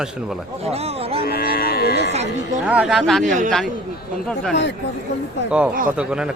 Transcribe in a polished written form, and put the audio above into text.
শুন বলা। হ্যাঁ, জানি, আমি জানি, সুন্দর জানি। কত কোনে?